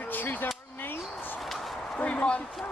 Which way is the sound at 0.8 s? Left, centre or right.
Left.